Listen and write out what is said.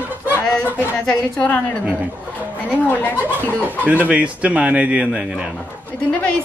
അതായത് പിന്നെ ചകിരിച്ചോറാണ് ഇടുന്നത്. അതിന് മുകളിലായിട്ട് ഇത്. ഇതിന്റെ വേസ്റ്റ് മാനേജ് ചെയ്യുന്നത് എങ്ങനെയാണ്? ഇതിന്റെ വേസ്റ്റ്.